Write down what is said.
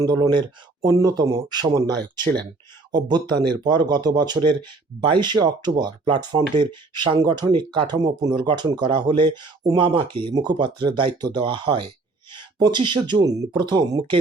আন্দোলনের অন্যতম সমন্বয়ক ছিলেন। অভ্যুত্থানের পর গত বছরের 22শে অক্টোবর প্ল্যাটফর্মটির সাংগঠনিক কাঠামো পুনর্গঠন করা হলে উমামাকে মুখপাত্রের দায়িত্ব দেওয়া হয়। 25শে জুন প্রথম।